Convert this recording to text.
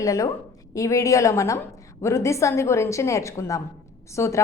పిల్లలు, ఈ వీడియోలో మనం వృద్ధి సంధి గురించి నేర్చుకుందాం. సూత్రం.